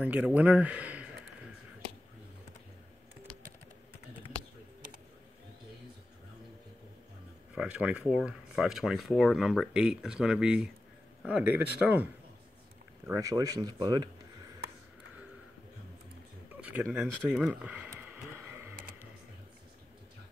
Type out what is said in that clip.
And get a winner. 524, 524. Number 8 is going to be David Stone. Congratulations, bud. Let's get an end statement.